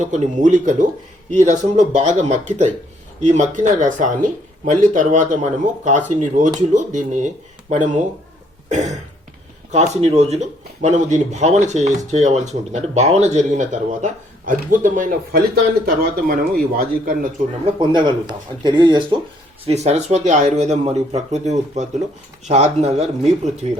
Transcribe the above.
కొన్ని మూలికలు ఈ రసంలో బాగా మక్కితాయి. ఈ మక్కిన రసాన్ని మళ్ళీ తర్వాత మనము కాసిన్ని రోజులు దీన్ని మనము దీన్ని భావన చేయవలసి ఉంటుంది. అంటే భావన జరిగిన తర్వాత అద్భుతమైన ఫలితాన్ని తర్వాత మనము ఈ వాజీకరణ చూర్ణంలో పొందగలుగుతాం అని తెలియజేస్తూ శ్రీ సరస్వతి ఆయుర్వేదం మరియు ప్రకృతి ఉత్పత్తులు, షాద్ నగర్, మీ పృథ్వీరాజ్.